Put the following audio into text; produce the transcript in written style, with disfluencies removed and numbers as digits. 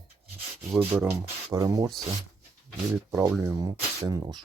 Виберемо переможця і відправлю йому цей нож.